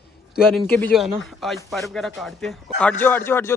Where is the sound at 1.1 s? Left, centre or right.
Centre.